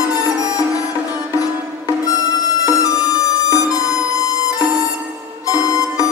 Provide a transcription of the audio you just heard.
(no speech)